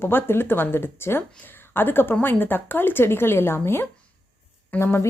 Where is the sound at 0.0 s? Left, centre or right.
Left.